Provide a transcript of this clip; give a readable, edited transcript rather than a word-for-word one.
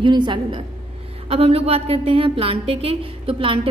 Unicellular. अब हम लोग बात करते हैं प्लांटे के। तो प्लांटे।